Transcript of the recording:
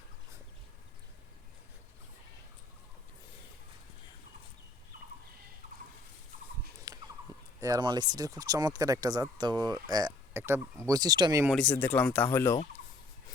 Air মালিক সিটির খুব চমৎকার একটা জাত। তো একটা বৈশিষ্ট্য আমি এই মরিচের দেখলাম, তা হলো।